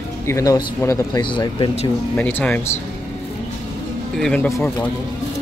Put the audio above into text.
Even though it's one of the places I've been to many times, even before vlogging.